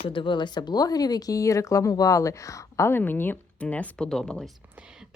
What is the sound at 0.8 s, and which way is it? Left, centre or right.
Speech, left.